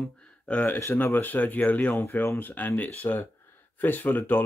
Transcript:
It's another Sergio Leone films, and it's A Fistful of Dollars.